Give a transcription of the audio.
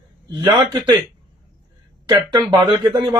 جاں کتے کیپٹن بادل کے تاں نہیں۔